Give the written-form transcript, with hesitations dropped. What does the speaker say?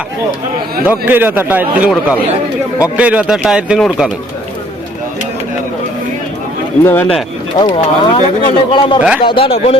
ഇതൊക്കെ 28,000-ന് കൊടുക്കാന്ന്. ഒക്കെ 28,000-ന് കൊടുക്കാന്ന്. ഇന്ന് വേണ്ടേ?